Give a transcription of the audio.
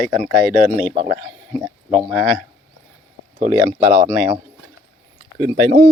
กรรไกรเดินหนีบออกแล้วเนี่ยลงมา ทุเรียนตลอดแนว ขึ้นไปนู่น